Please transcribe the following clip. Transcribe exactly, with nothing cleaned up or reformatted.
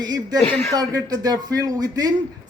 If they can target their field within.